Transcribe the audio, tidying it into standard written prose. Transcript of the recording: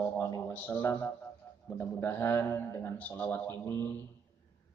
Alaihi Wasallam. Mudah-mudahan dengan sholawat ini.